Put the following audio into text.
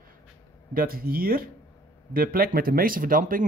Dat hier de plek met de meeste verdamping,